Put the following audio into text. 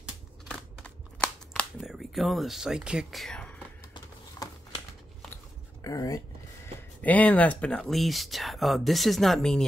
And there we go, the Psychic. All right. And last but not least, this is not Maniac.